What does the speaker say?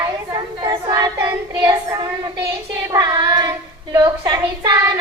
संत स्वातंत्र्य समतेचे भान, लोकशाहीचा.